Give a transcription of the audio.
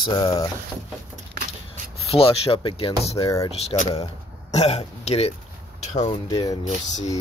Flush up against there. I just gotta get it toned in. You'll see.